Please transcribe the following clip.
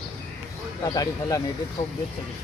তাড়াতাড়ি ফেলান, এদের সব দিচ্ছে।